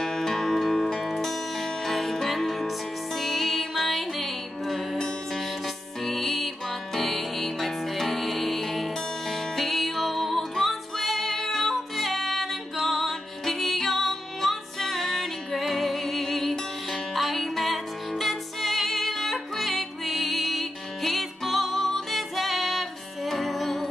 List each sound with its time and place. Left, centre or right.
0.0 s music: centre
4.9 s music: centre
6.0 s music: centre